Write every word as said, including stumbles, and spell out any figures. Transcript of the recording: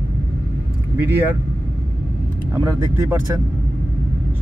BDR, আপনারা দেখতেই পাচ্ছেন।